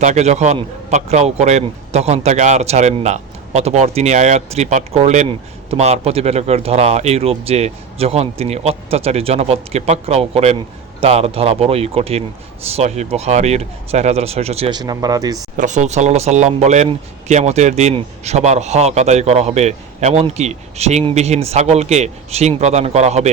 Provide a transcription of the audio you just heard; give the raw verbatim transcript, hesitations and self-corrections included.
তাকে যখন পাকড়াও করেন তখন তাকে আর ছাড়েন না। অতপর তিনি আয়াতটি পাঠ করলেন, তোমার প্রতিপালকের ধরা এইরূপ যে যখন তিনি অত্যাচারী জনপদকে পাকড়াও করেন তার ধরা বড়ই কঠিন। সহিহ বুখারীর চার হাজার ছয়শো ছিয়াশি নম্বর হাদিস। রাসূল সাল্লাল্লাহু আলাইহি সাল্লাম বলেন, কিয়ামতের দিন সবার হক আদায় করা হবে, এমনকি শিংবিহীন ছাগলকে শিং প্রদান করা হবে।